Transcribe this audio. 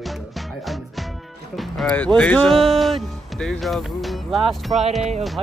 I miss it. All right, What's good? Deja vu. Last Friday of high